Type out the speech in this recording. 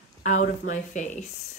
out of my face.